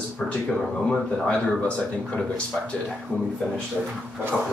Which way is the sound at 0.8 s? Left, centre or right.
Centre.